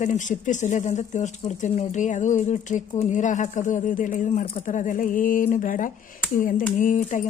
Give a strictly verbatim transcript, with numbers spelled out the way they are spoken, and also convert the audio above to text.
ನಿಮ್ಮ ಸಿಪ್ಪಿ ಸುಲಿಯೋದಂದ್ರೆ ತೋರಿಸ್ಕೊಡ್ತೀನಿ ನೋಡಿರಿ. ಅದು ಇದು ಟ್ರಿಕ್ಕು, ನೀರಾಗ ಹಾಕೋದು, ಅದು ಇದೆಲ್ಲ ಇದು ಮಾಡ್ಕೋತಾರೆ. ಅದೆಲ್ಲ ಏನು ಬೇಡ. ಇದು ಎಂದ ನೀಟಾಗಿ.